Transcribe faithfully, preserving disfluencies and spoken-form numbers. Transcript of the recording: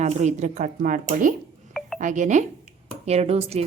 ಏನಾದರೂ ಇದ್ದರೆ ಕಟ್ ಮಾಡ್ಕೊಳ್ಳಿ. ಹಾಗೆಯೇ ಎರಡು ಸ್ಲೀವ್.